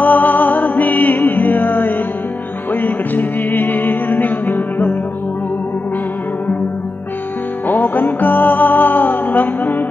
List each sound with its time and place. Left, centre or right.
0.0 s music: left
7.6 s music: left